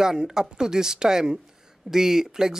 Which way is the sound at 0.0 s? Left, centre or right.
Centre.